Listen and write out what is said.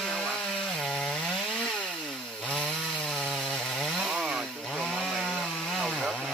Nha các bạn. Đó, chú cua mở miệng đó, đầu rớt.